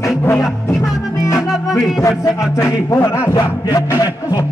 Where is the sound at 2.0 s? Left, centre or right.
Left.